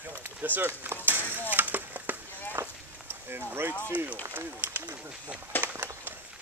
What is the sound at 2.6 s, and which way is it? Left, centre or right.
Run, right.